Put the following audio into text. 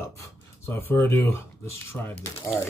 So without further ado, let's try this. All right,